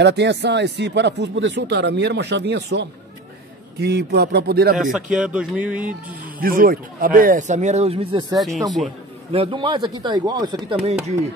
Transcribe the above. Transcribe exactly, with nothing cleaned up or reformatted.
Ela tem essa, esse parafuso para poder soltar. A minha era uma chavinha só, que para poder abrir. Essa aqui é dois mil e dezoito. dezoito, A B S, é. A minha era dois mil e dezessete, sim, tambor. Sim. Né? Do mais aqui tá igual, isso aqui também de...